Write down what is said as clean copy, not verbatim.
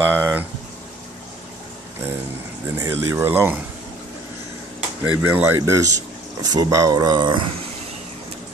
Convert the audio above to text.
Line, and then he'll leave her alone. They've been like this for about